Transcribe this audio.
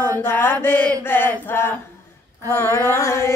औंदा वे पैसा खाना।